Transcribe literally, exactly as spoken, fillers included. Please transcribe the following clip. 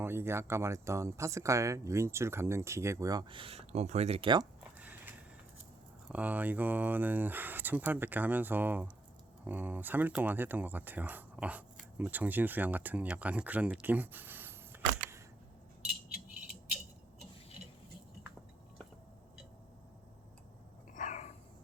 어, 이게 아까 말했던 파스칼 유인줄 감는 기계고요. 한번 보여드릴게요. 어, 이거는 천팔백 개 하면서 어, 삼 일 동안 했던 것 같아요. 어, 뭐 정신수양 같은 약간 그런 느낌?